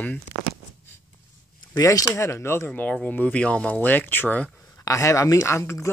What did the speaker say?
They actually had another Marvel movie on Elektra. I'm